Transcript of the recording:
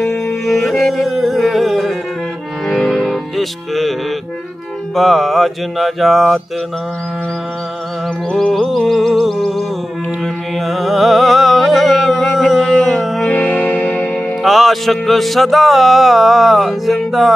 इश्क बाज न जात ना मूल मियां, आशिक सदा जिंदा।